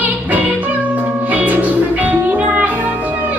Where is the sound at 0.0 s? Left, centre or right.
Right.